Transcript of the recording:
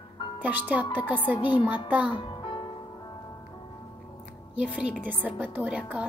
Te așteaptă ca să vii, mata. E frig de sărbători acasă.